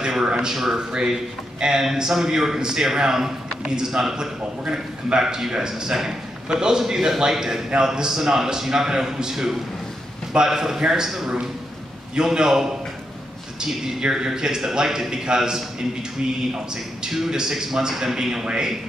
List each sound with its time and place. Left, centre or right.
0.0 s a man's voice: centre
0.7 s a man's voice: centre
12.2 s a man's voice: centre
13.9 s a man's voice: centre
17.1 s a man's voice: centre